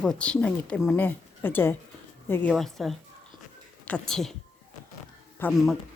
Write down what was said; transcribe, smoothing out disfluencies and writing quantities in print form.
친하기 때문에 어제 여기 와서 같이 밥 먹.